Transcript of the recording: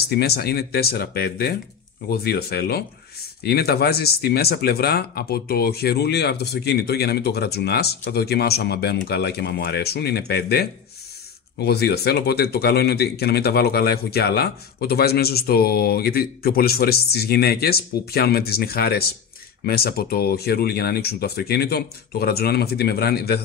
Στη μέσα είναι 4-5, εγώ 2 θέλω. Είναι τα βάζεις στη μέσα πλευρά από το χερούλι από το αυτοκίνητο για να μην το γρατζουνάς. Θα το δοκιμάσω άμα μπαίνουν καλά και άμα μου αρέσουν. Είναι 5. Εγώ 2 θέλω, οπότε το καλό είναι ότι και να μην τα βάλω καλά έχω κι άλλα. Οπότε το βάζεις μέσα στο. Γιατί πιο πολλές φορές στις γυναίκες που πιάνουμε τις νυχάρες μέσα από το χερούλι για να ανοίξουν το αυτοκίνητο, το γρατζουνάνε με αυτή τη μεμβράνη, δεν θα